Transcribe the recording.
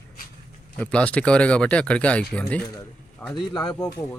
Plastic కవరే కాబట్టి అక్కడికే ఆగిపోయింది. అది ఇట్లా ఆగిపోకపో.